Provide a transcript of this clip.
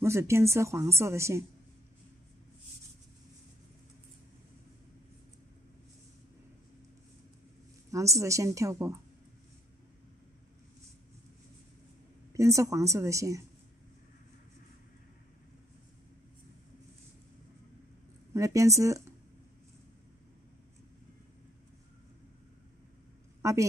我们是编织黄色的线，蓝色的线跳过，编织黄色的线。我来编织2遍。